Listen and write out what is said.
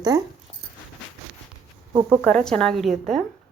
ಉಪ್ಪು ಖಾರ ಚೆನ್ನಾಗಿ ಹಿಡಿಯುತ್ತೆ.